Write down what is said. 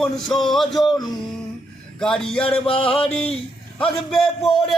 স্বজন, গাড়ি আর বাড়ি থাকবে পড়ে।